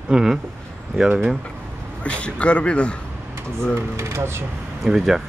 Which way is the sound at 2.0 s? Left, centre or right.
Centre.